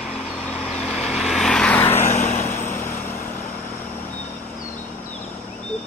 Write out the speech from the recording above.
(no speech)